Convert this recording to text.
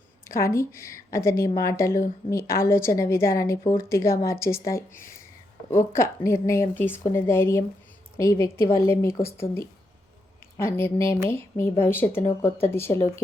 కానీ అతని మాటలు మీ ఆలోచన విధానాన్ని పూర్తిగా మార్చేస్తాయి. ఒక్క నిర్ణయం తీసుకునే ధైర్యం ఈ వ్యక్తి వల్లే మీకు వస్తుంది. ఆ నిర్ణయమే మీ భవిష్యత్తును కొత్త దిశలోకి.